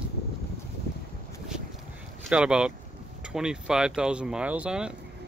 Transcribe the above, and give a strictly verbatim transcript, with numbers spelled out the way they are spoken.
It's got about twenty-five thousand miles on it.